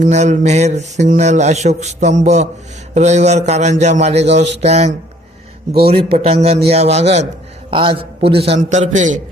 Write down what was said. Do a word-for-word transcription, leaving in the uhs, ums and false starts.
Signal, मेहेर signal, Ashok स्तंभ, रविवार कारंजा, मालेगाव स्टँड, गौरी पटांगण या भागात आज पोलिसांतर्फे.